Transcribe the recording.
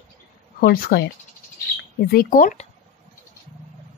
Whole square is equal.